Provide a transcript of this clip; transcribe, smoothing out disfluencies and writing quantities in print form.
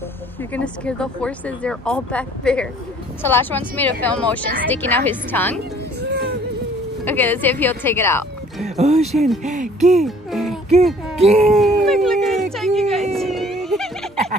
You're gonna scare the horses. They're all back there. Talash wants me to film Ocean sticking out his tongue. Okay, let's see if he'll take it out. Ocean, get, get, get. Look at his tongue, you guys.